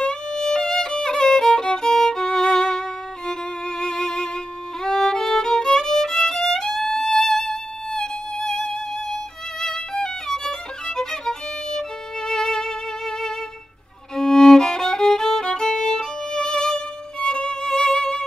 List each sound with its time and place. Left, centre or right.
0.0 s violin: centre